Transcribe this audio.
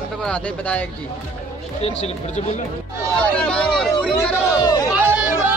पर आते विधायक जी। एक सेकंड फिर से बोलो।